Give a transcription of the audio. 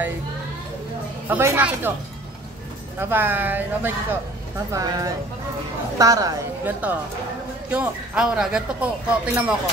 Bye-bye na, Kiko. Bye-bye. Bye-bye, Kiko. Bye-bye. Taray. Ganto. Kiko, Aura, ganto ko. Ko, tingnan mo ako.